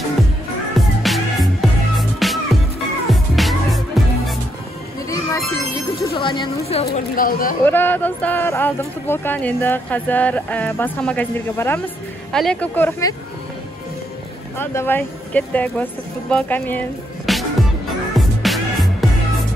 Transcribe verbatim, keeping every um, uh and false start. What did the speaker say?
Мерей, сенің екінші желанияң уже орындалды. Ура, достар, алдым футболканы. Енді қазір ә, басқа магазиндерге барамыз. Әлия, көп көп рахмет. Ал, давай, кеттік осы футболкамен.